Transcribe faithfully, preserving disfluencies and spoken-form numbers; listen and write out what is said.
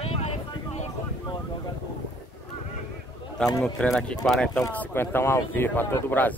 Estamos no treino aqui, quarentão com cinquentão ao vivo, para todo o Brasil.